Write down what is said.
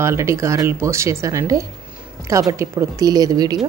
Already గారెలు post చేశానండి, కాబట్టి ఇప్పుడు తీయలేదు వీడియో.